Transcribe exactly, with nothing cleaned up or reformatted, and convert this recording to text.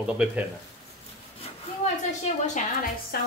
我都被骗了。另外这些我想要来烧。